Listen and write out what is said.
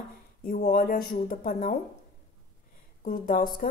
E o óleo ajuda pra não grudar os